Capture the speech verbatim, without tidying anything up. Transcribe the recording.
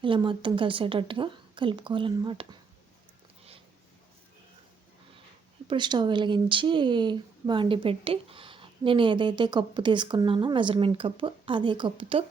ఇలా మొత్తం కలిసేటట్టుగా కలుపుకోవాలన్నమాట. ఇప్పుడు స్టవ్ వెలిగించి బాండి పెట్టి నేను ఏదైతే కప్పు తీసుకున్నానో మెజర్మెంట్ కప్పు, అదే కప్పుతో.